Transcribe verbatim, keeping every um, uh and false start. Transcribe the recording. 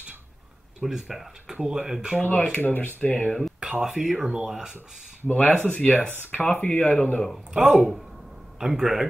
What is that? Cola edged roast. Cola I can understand. Coffee or molasses? Molasses, yes. Coffee, I don't know. Oh, I'm Greg.